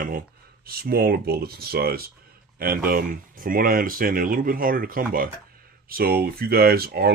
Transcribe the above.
Ammo, smaller bullets in size, and from what I understand, they're a little bit harder to come by. So if you guys are